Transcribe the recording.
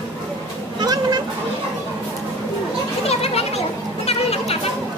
Sayang naman. Gusto niyo, pura-pura na kayo. Punta ko na sa plaza.